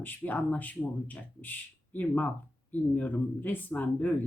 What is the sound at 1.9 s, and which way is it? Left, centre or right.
A man's voice, left.